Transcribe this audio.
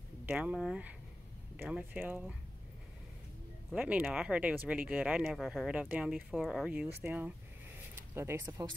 Dermatel. Let me know. I heard they was really good. I never heard of them before or used them, but they supposed